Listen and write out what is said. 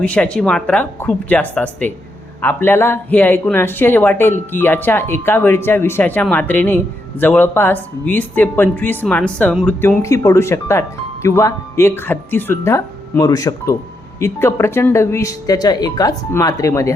विषाची मात्रा खूप जास्त असते. आपल्याला हे ऐकून आश्चर्य वाटेल की याच्या एका वेळच्या विषाच्या मात्रेने जवळपास 20 ते 25 माणसं मृत्युमुखी पडू शकतात किंवा एक हत्तीसुद्धा मरू शकतो. इतकं प्रचंड विष त्याच्या एकाच मात्रेमध्ये.